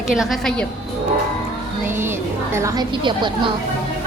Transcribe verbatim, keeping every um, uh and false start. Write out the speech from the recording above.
กินแล้วค่อยขยับ นี่เดี๋ยวเราให้พี่เพียวเปิดหม้อ